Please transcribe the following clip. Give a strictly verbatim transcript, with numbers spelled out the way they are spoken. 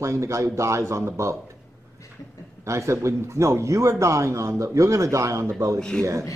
Playing the guy who dies on the boat. And I said, well, no, you are dying on the, you're gonna die on the boat at the end.